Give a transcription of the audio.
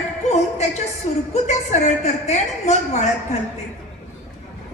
लटकून त्याच्या सुरकुत्या सरळ करते आणि मग वाळत घालते.